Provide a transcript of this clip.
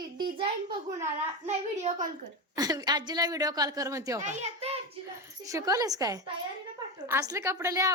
Design बघून आला नाही, व्हिडिओ कॉल कर. आजीला व्हिडिओ कॉल कर म्हणते हो का? नाही येते आजीला. शिकवलेस काय? तयारीनं पाठव. असले कपडे लय.